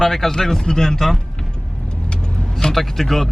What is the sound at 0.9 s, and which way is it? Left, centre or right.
Speech, centre.